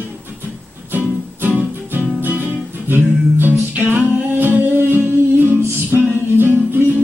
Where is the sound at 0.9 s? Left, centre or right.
Right.